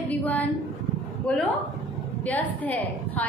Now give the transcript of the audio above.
Everyone बोलो, व्यस्त है।